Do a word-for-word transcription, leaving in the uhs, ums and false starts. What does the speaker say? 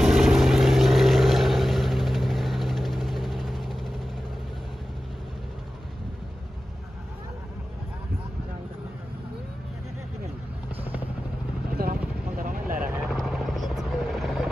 अन्त रमाइलो लागिरहेको।